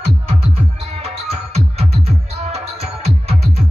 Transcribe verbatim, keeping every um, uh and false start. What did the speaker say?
(no speech)